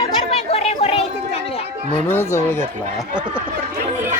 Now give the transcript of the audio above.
गोरे गोरे इथून चांगल्या. म्हणूनच जवळ घेतला.